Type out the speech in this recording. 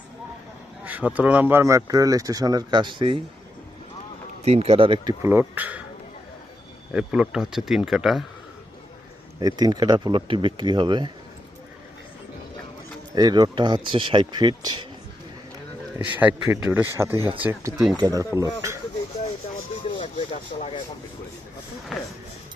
17 নম্বর metro rail স্টেশনের কাছেই 3 কাটার একটি প্লট। এই প্লটটা হচ্ছে 3 কাটা। এই 3 কাটা প্লটটি বিক্রি হবে। এই রোডটা হচ্ছে 60 ফিট। এই 60 ফিট রোডের সাথেই হচ্ছে একটি 3 কাটার প্লট।